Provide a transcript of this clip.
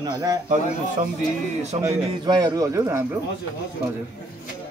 हजुर, सम्धिनी ज्वाइँहरू हजुर हाम्रो। हजुर।